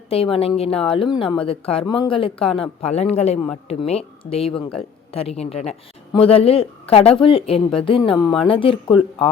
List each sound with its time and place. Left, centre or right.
0.1 s speech: left
8.1 s speech: centre
8.4 s speech: left